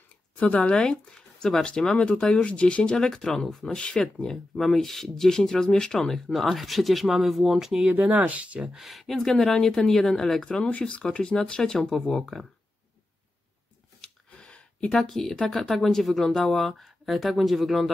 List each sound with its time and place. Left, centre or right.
0.4 s speech: left
0.7 s speech: centre
3.8 s speech: left
4.6 s speech: centre
7.5 s speech: centre
7.9 s speech: right
8.7 s speech: centre
9.1 s speech: centre
9.6 s speech: left
9.8 s speech: centre
14.0 s a sound: centre
14.9 s speech: centre